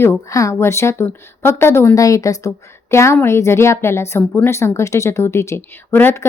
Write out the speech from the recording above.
योग हा वर्षातून फक्त दोनदा येत असतो. त्यामुळे जरी आपल्याला संपूर्ण संकष्ट चतुर्थीचे व्रत.